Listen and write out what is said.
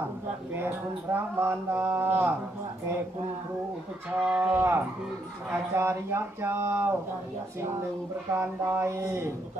แก่คุณพระมารดา แก่คุณครูอุปัชฌาย์ อาจาริยะเจ้า สิ่งหนึ่งประการใด